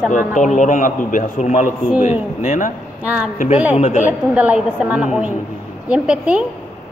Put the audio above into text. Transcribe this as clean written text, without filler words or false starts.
To'o loron atu be hasoru malu atu be. Sin. Ne'e ona? Bele tunda, bele tunda lai ida semana oin. Yang penting